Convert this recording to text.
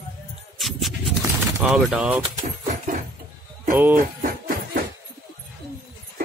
आओ बेटा आओ। ओ।